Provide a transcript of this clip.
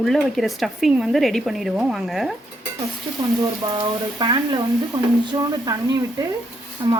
உள்ளே வைக்கிற ஸ்டஃபிங் வந்து ரெடி பண்ணிவிடுவோம் வாங்க. ஃபஸ்ட்டு கொஞ்சம் ஒரு பேனில் வந்து கொஞ்சோண்டு தண்ணி விட்டு நம்ம.